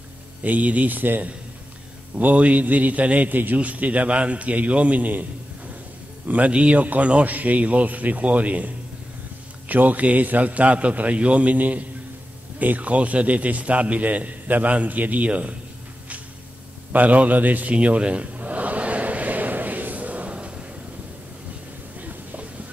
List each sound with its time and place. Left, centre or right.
0.4 s speech: right
2.1 s a man's voice: right
6.2 s a man's voice: right
16.9 s speech: right
17.7 s a sound: right
21.9 s a sound: right